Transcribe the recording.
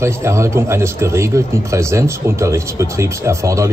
Aufrechterhaltung eines geregelten Präsenzunterrichtsbetriebs erforderlich.